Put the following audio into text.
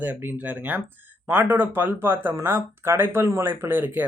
அப்படின்றாருங்க. மாட்டோட பல் பார்த்தோம்னா கடைப்பல் முளைப்பில் இருக்குது.